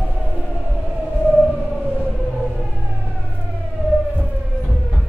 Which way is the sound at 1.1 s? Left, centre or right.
Centre.